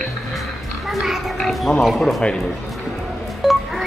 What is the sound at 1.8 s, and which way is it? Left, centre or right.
Speech, centre.